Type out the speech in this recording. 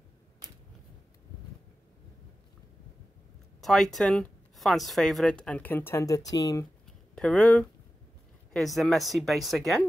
Titan, fans favorite and contender team, Peru. Here's the Messi base again.